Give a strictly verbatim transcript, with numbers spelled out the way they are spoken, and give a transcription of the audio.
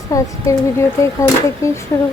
আজকের ভিডিওটা এখান থেকেই শুরু।